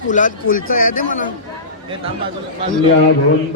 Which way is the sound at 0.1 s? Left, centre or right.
Left.